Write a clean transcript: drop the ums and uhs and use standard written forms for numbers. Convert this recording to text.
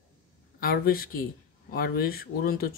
Orbis কি? Orbis উড়ন্ত।